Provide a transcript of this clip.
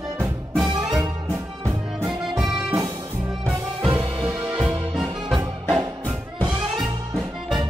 (no speech)